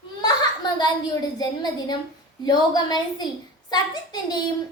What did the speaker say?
മഹാത്മാഗാന്ധിയുടെ ജന്മദിനം ലോക മനസ്സിൽ സത്യത്തിന്റെയും